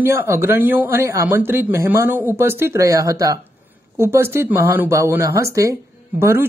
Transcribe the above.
અગ્રણીઓ અને આમંત્રિત મહેમાનો ઉપસ્થિત રહ્યા હતા. ઉપસ્થિત મહાનુભાવોના હસ્તે ભરૂચ.